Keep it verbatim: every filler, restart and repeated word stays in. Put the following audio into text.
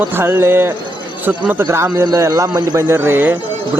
ಹಳ್ಳಿ ಸುತ್ತಮುತ್ತ ಗ್ರಾಮದಿಂದ ಎಲ್ಲಾ ಮಂದಿ ಬಂದಿರ್ರಿ.